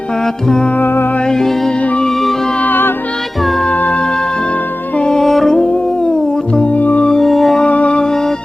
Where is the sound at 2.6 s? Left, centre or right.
Left.